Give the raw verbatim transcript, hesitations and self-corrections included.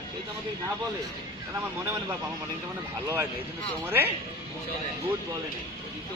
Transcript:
কেউ তো আমাকে না বলে, তাহলে আমার মনে মনে ভাব, আমার মনে মানে ভালো হয় না, এই জন্য তোমারে গুড বলে নাই।